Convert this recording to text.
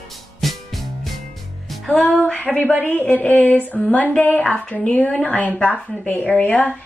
Hello everybody, it is Monday afternoon. I am back from the Bay Area.